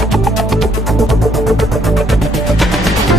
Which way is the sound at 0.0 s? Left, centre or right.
Centre.